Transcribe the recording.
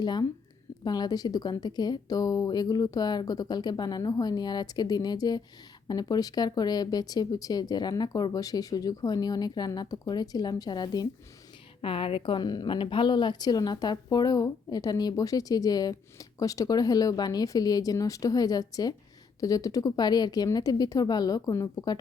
বাংলাদেশি দোকান থেকে। তো এগুলো তো আর গতকালকে বানানো হয়নি, আর আজকে দিনে যে মানে পরিষ্কার করে বেছে বুছে যে রান্না করব সেই সুযোগ হয়নি। অনেক রান্না তো করেছিলাম সারাদিন, আর এখন মানে ভালো লাগছিল না। তারপরেও এটা নিয়ে বসেছি যে কষ্ট করে হলেও বানিয়ে ফেলি, এই যে নষ্ট হয়ে যাচ্ছে, তো যতটুকু পারি আর কি। এমনিতে ভিতর ভালো, কোনো পোকা।